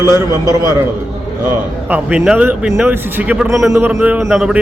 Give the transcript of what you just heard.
മെമ്പർമാരാണത്. പിന്നെ ശിക്ഷിക്കപ്പെടണം എന്ന് പറഞ്ഞത് നടപടി.